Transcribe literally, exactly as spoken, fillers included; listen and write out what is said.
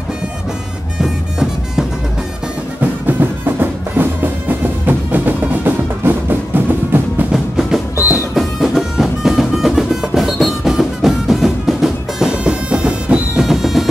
(no speech)